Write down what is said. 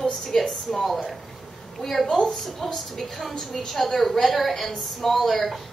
To get smaller. We are both supposed to become to each other redder and smaller.